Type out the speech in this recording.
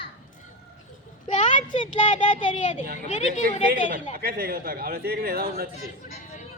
பேட்செட்ல அதான் தெரியாது. கிறுக்கி விட தெரியல. அக்கா செய்கிறத பாரு, அவளை செய்கிறது ஏதாவது ஒன்று வச்சு செய்.